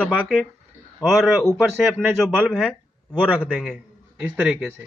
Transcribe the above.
दबा के और ऊपर से अपने जो बल्ब है वो रख देंगे इस तरीके से।